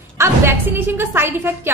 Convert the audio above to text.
अब वैक्सीनेशन का side effect क्या